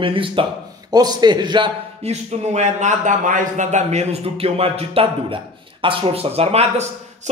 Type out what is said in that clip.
Turcomenistão. Ou seja, isto não é nada mais, nada menos do que uma ditadura. As Forças Armadas são